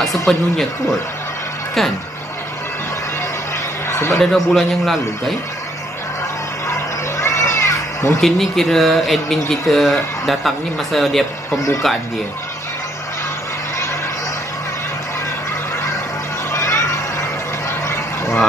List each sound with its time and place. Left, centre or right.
0.3 s speech: centre
3.9 s a sound: left
4.2 s speech: centre
6.7 s children playing: left
8.2 s speech: centre
16.5 s a sound: left
17.6 s vehicle: left